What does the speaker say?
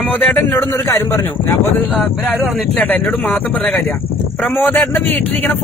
പ്രമോദേട്ടൻ എന്നോടൊന്നൊരു കാര്യം പറഞ്ഞു. ഞാൻ അപ്പൊ അത് ഇവരാരും അറിഞ്ഞിട്ടില്ല കേട്ടോ, എന്നോട് മാത്രം പറഞ്ഞ കാര്യമാണ്. പ്രമോദേട്ടന്റെ വീട്ടിലിരിക്കണ.